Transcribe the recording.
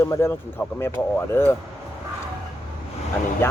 มาเด้อ มากินข้าวกับแม่ ผอ. เด้อ อันนี้ย